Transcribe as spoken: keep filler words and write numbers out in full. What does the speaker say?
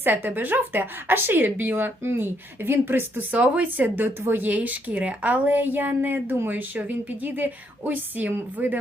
Все в тебе жовте, а шия біла. Ні, він пристосовується до твоєї шкіри, але я не думаю, що він підійде усім видам.